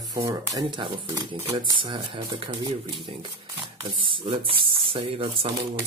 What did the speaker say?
For any type of reading, let's have a career reading. Let's say that someone wants